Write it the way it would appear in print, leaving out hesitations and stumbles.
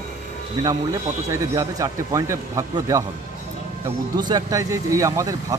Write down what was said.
বিনামূল্যে পথচারীদের দেওয়া হবে, 4টে পয়েন্টে ভাগ করে দেওয়া হবে। তা উদ্দেশ্য একটাই যে এই আমাদের।